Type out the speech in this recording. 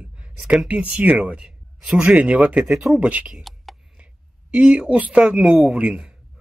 Скомпенсировать сужение вот этой трубочки и установлен.